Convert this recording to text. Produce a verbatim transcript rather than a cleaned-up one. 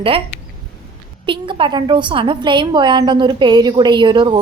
Pink button rose ആണ്. Flame ബോയാണ്ടെന്നൊരു പേര് കൂടെ ഈ ഒരു.